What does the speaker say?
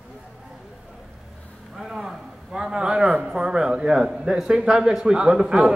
Right arm, farm out. Right arm, farm out, yeah. Same time next week, 1 to 4.